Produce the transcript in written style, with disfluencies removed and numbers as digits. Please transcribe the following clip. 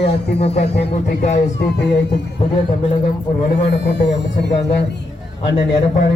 அதிமுக, தேமுதிக, SDPI, புதிய தமிழகம் ஒரு வலுவான கூட்டணி அமைச்சிருக்காங்க. அண்ணன் எடப்பாடி.